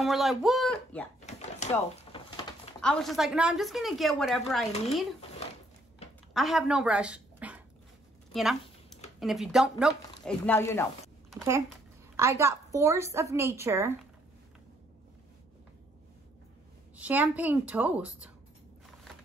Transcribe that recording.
And we're like, what? Yeah. So I was just like, no, I'm just going to get whatever I need. I have no rush, you know? And if you don't know, now you know. Okay. I got Force of Nature Champagne Toast.